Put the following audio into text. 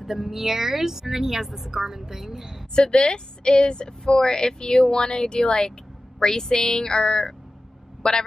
The mirrors, and then he has this Garmin thing. So this is for if you want to do like racing or whatever.